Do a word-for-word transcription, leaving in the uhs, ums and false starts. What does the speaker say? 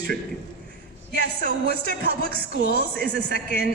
District. Yes, so Worcester Public Schools is the second.